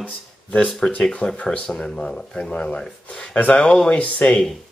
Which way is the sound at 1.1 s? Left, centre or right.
Left.